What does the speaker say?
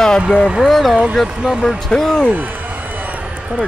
DeVerno gets number 2. What a